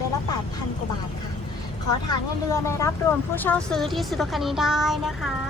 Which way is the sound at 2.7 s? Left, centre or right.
Centre.